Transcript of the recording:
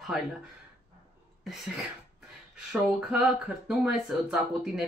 Փայլը։ Տեսեք, շոգը, քրտնում ես, ծակոտիներ։